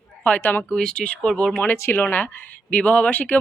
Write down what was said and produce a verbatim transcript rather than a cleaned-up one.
হয়তো আমাকে উইশ টুইশ করবো, ওর মনে ছিল না। বিবাহবার্ষিকী।